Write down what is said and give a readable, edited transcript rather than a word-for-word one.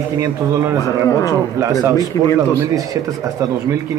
$500 de reembolso. La Sport, la 2017 hasta 2.500.